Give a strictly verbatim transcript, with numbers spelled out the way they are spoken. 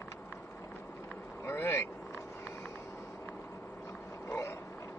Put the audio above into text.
All right. Boom.